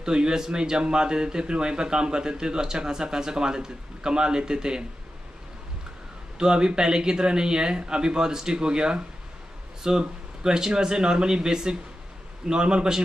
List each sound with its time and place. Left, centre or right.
0.0 s speech: centre
6.3 s speech: right